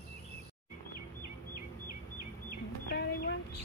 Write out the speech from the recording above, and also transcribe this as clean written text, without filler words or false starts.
Everybody watch.